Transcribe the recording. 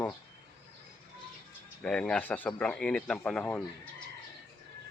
Dahil nga sa sobrang init ng panahon.